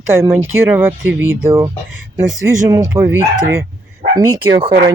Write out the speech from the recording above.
Та й монтувати відео на свіжому повітрі. Мікі охороняє.